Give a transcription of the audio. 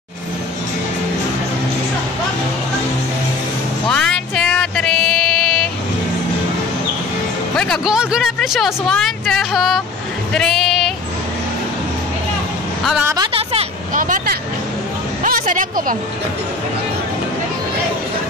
1, 2, 3. Uy, kagool ko na, Precious. 1, 2, 3. Ah, mga bata sa, mga bata. Mga sa ko ba?